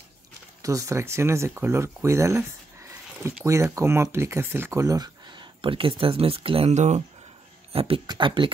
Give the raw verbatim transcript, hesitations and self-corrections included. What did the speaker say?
Tus fracciones de color, cuídalas y cuida cómo aplicas el color, porque estás mezclando, aplicando.